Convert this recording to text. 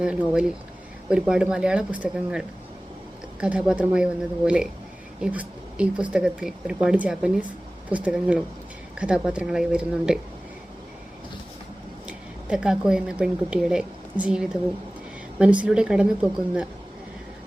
നോവലിൽ ഒരുപാട് മലയാള പുസ്തകങ്ങൾ കഥാപാത്രമായി വന്നതുപോലെ ഈ പുസ്തകത്തിൽ ഒരുപാട് ജാപ്പനീസ് പുസ്തകങ്ങളും കഥാപാത്രങ്ങളായി വരുന്നുണ്ട്. തക്കാക്കോ എന്ന പെൺകുട്ടിയുടെ ജീവിതവും മനസ്സിലൂടെ കടന്നു പോകുന്ന.